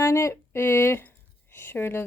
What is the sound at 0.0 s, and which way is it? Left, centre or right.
Speech, left.